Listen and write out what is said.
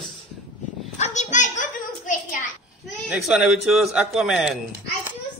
Okay, bye. Go to graveyard. Next one I will choose Aquaman. I choose.